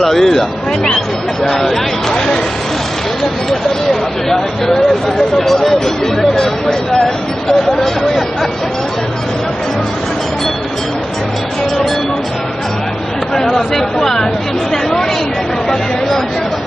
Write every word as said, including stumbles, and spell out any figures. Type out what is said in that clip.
La vida. Buena. Ya. Quiero uno, pero no sé cuál. ¿Tiene usted?